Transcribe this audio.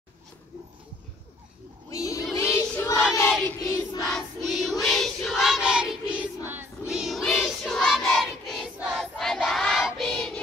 We wish you a Merry Christmas. We wish you a Merry Christmas. We wish you a Merry Christmas and a Happy New